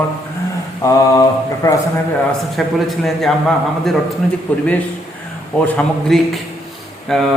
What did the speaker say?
Doctor Ahsan সাহেব বলেছিলেন যে আমাদের অর্থনৈতিক পরিবেশ ও সামগ্রিক।